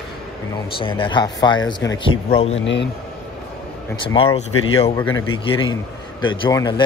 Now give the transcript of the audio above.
You know what I'm saying? That hot fire is gonna keep rolling in. In tomorrow's video, we're gonna be getting the Jordan 11.